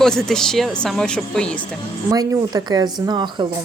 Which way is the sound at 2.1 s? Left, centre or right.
Centre.